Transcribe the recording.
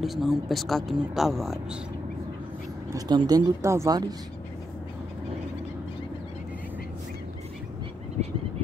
Nós vamos pescar aqui no Tavares. Nós estamos dentro do Tavares.